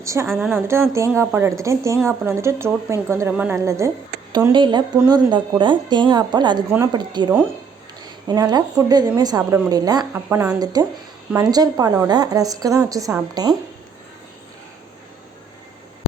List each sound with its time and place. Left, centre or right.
0.0 s a woman's voice: centre
8.3 s speech: centre